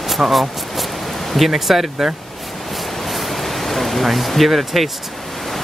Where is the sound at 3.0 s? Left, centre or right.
Centre.